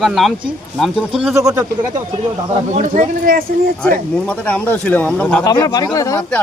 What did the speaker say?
এবার নামছি, নামছি, এবার ছোট ছোট করতে চলে গেছে, ছোট ছোট দাদারা পেছনে ছিল। আরে মূল মাথাটা আমরাও ছিলাম, আমরা আপনার বাড়ি কোথায় দাদা?